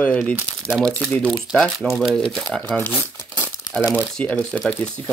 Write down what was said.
la moitié des 12 packs. Là, on va être rendu à la moitié avec ce paquet-ci. Puis